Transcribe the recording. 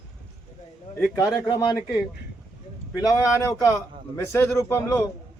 ఈ కార్యక్రమానికి పిలవగానే ఒక మెసేజ్ రూపంలో.